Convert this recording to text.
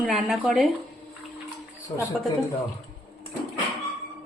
রান্না করে। সর্ষের তেল দাও।